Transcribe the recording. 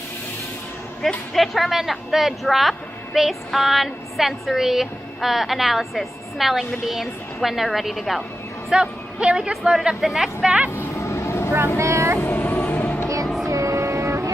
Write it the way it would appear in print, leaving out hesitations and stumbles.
Just determine the drop based on sensory analysis, smelling the beans when they're ready to go. So Haley just loaded up the next batch from there into here.